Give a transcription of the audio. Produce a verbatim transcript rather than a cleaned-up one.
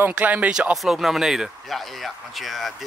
Een klein beetje afloop naar beneden. Ja, ja, ja, want je, dit